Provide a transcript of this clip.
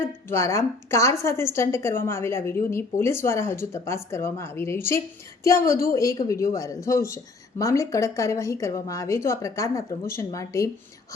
દ્વારા કાર સાથે સ્ટન્ટ કરવામાં આવેલા વિડીયોની પોલીસ દ્વારા હજુ તપાસ કરવામાં આવી રહી છે, ત્યાં વધુ એક વિડીયો વાયરલ થયો છે. મામલે કડક કાર્યવાહી કરવામાં આવે તો આ પ્રકારના પ્રમોશન માટે.